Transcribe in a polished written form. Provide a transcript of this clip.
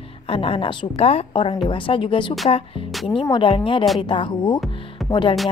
Anak-anak suka, orang dewasa juga suka. Ini modalnya dari tahu, modalnya.